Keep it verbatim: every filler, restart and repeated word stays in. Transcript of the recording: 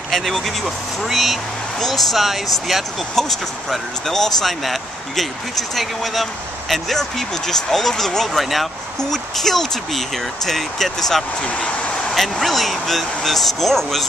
And they will give you a free full-size theatrical poster for Predators. They'll all sign that. You get your picture taken with them. And there are people just all over the world right now who would kill to be here to get this opportunity. And really, the, the score was